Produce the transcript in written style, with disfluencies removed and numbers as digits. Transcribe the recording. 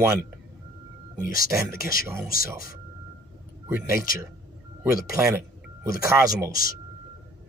One when you're standing against your own self. We're nature. We're the planet. We're the cosmos.